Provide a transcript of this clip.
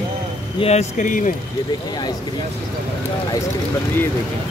ये आइसक्रीम है। ये देखें ice cream, ice cream बन रही है, देखें।